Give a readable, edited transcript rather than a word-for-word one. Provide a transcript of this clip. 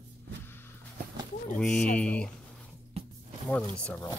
More than several.